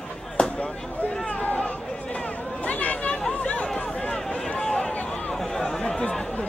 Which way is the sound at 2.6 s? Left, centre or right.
Left.